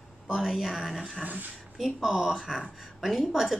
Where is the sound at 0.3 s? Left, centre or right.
Centre.